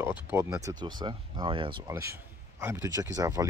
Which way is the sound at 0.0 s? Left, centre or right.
Centre.